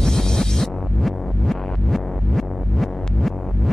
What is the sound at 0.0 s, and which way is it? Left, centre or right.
Music, centre.